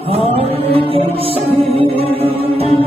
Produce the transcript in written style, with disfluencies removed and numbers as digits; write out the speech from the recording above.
Kar geçti.